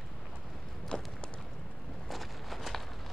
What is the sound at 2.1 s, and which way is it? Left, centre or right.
Walk, centre.